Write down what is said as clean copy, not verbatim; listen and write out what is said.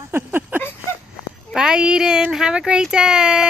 Bye, Eden. Have a great day.